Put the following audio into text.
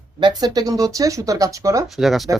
Back সাইডটা কিন্তু হচ্ছে সুতার কাজ করা। সোজা কাজ করা।